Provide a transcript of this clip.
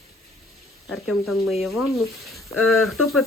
Артем там миє ванну. Хто